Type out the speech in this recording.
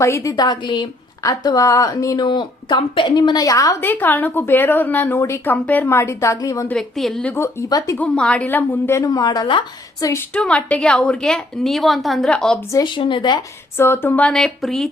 ಬೈದಿದ್ದಾಗ್ಲಿ ಅಥವಾ ನೀನು ನಿಮ್ಮನ್ನ ಯಾವುದೇ ಕಾರಣಕ್ಕೂ ಬೇರೆಯವ್ರನ್ನ ನೋಡಿ ಕಂಪೇರ್ ಮಾಡಿದ್ದಾಗ್ಲಿ ಈ ಒಂದು ವ್ಯಕ್ತಿ ಎಲ್ಲಿಗೂ ಇವತ್ತಿಗೂ ಮಾಡಿಲ್ಲ, ಮುಂದೆನೂ ಮಾಡಲ್ಲ. ಸೊ ಇಷ್ಟು ಮಟ್ಟಿಗೆ ಅವ್ರಿಗೆ ನೀವು ಅಂತಂದ್ರೆ ಅಬ್ಸೆಷನ್ ಇದೆ. ಸೊ ತುಂಬಾನೇ ಪ್ರೀತಿ.